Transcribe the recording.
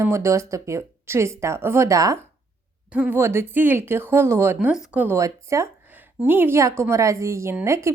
Доступі чиста вода, воду тільки холодну з колодця, ні в якому разі її не